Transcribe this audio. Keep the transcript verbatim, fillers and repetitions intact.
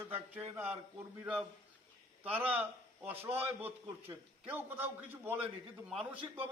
থাকছেন আর কর্মীরা তারা অসহায় বোধ করছেন। কেউ কোথাও কিছু বলেনি, কিন্তু মানসিকভাবে।